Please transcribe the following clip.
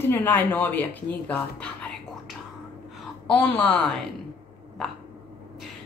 Pitanju je najnovija knjiga Tamare Kučan. Online. Da.